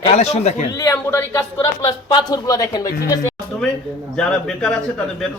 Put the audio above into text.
Collection দেখেন। Fully embroidery কাজ করা প্লাস পাথরগুলো দেখেন ভাই, ঠিক আছে? মাধ্যমে যারা বেকার আছে তাদের বেকার।